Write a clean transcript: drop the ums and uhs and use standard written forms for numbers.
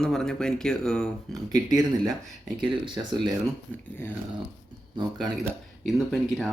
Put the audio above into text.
പറഞ്ഞപ്പോൾ എനിക്ക് കിട്ടിയിരുന്നില്ല, എനിക്കൊരു വിശ്വാസമില്ലായിരുന്നു. നോക്കുകയാണെങ്കിൽ ഇതാ ഇന്നിപ്പോൾ എനിക്ക്.